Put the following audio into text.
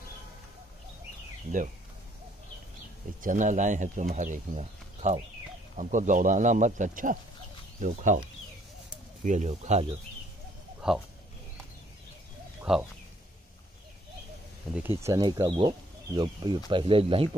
लो, ये चना लाए हैं तुम्हारे यहाँ, खाओ, हमको दौड़ाना मत। अच्छा लो खाओ, ये लो खा लो, खाओ खाओ। देखिए चने का वो जो पहले नहीं।